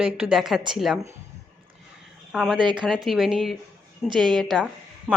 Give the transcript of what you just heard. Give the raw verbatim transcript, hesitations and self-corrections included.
একটু দেখাচ্ছিলাম। আমাদের এখানে ত্রিবেণীর যে এটা।